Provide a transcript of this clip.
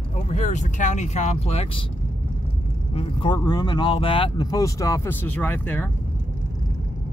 Over here is the county complex, the courtroom and all that, and the post office is right there.